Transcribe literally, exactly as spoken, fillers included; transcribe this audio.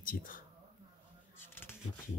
Titre.